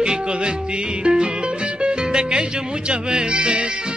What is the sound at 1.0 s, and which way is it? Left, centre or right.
Music, right.